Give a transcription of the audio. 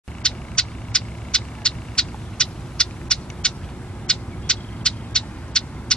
(no speech)